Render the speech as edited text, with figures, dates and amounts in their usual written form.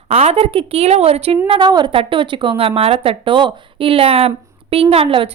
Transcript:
அதற்கு கீழே ஒரு சின்னதாக ஒரு தட்டு வச்சுக்கோங்க. மரத்தட்டோ இல்லை பீங்கானில்.